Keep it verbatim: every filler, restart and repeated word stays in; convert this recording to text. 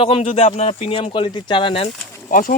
এরকম যদি আপনারা প্রিমিয়াম কোয়ালিটির চারা নেন, অসংখ্য।